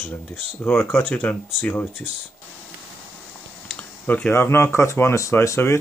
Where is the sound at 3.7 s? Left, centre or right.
Left.